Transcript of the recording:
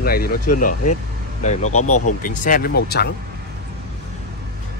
Này thì nó chưa nở hết. Đây nó có màu hồng cánh sen với màu trắng.